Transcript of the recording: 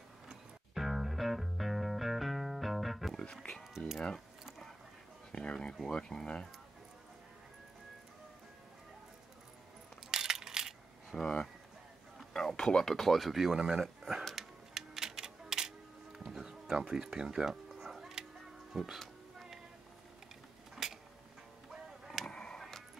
Pull this key out. See, everything's working there. So I'll pull up a closer view in a minute. I'll just dump these pins out. Oops.